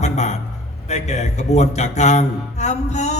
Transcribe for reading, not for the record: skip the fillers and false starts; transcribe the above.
5,000 บาท ได้แก่ขบวนจากทาง อำเภอ